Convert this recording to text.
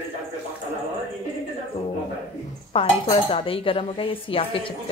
तो पानी थोड़ा ज़्यादा ही गर्म हो गया ये सिया के चक्कर।